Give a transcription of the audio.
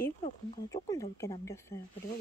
일부러 공간을 조금 넓게 남겼어요. 그리고.